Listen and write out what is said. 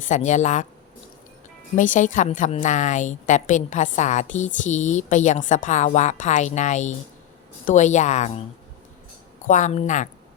สัญลักษณ์ ไม่ใช่คำทำนาย แต่เป็นภาษาที่ชี้ไปยังสภาวะภายใน ตัวอย่าง ความหนัก